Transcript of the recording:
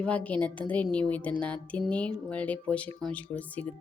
ಇವಾಗ ಏನಂತಂದರೆ ನೀವು ಇದನ್ನು ತಿನ್ನಿ, ಒಳ್ಳೆ ಪೋಷಕಾಂಶಗಳು ಸಿಗುತ್ತೆ.